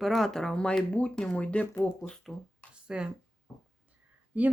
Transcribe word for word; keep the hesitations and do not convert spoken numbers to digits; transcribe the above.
Імператора в майбутньому йде попусту. Все. Їм.